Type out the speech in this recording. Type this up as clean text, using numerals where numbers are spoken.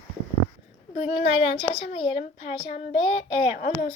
Bugün günlerden çarşamba, yarın perşembe, ondan.